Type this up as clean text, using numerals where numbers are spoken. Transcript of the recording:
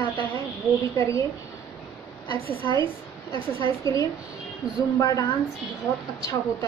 आता है वो भी करिए। एक्सरसाइज के लिए ज़ुम्बा डांस बहुत अच्छा होता।